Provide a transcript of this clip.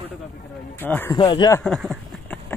अच्छा।